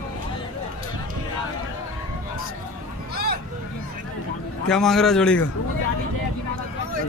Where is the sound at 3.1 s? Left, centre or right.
Right.